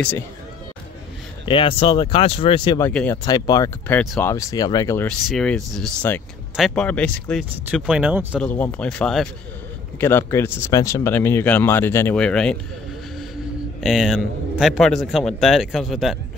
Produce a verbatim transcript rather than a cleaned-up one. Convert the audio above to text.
Easy. Yeah, so the controversy about getting a Type R compared to obviously a regular series is just like Type R basically it's a two point oh instead of the one point five. You get upgraded suspension, but I mean you're gonna mod it anyway, right? And Type R doesn't come with that. It comes with that.